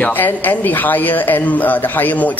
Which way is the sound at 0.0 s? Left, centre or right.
Left.